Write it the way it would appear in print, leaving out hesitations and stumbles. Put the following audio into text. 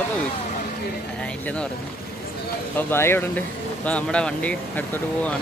ഇല്ലെന്ന് പറഞ്ഞു. അപ്പോൾ ബായ് അവിടെ ഉണ്ട്. അപ്പോൾ നമ്മുടെ വണ്ടി അടുത്തോട്ട് പോവാണ്.